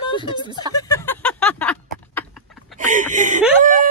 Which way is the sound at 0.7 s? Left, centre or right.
Centre.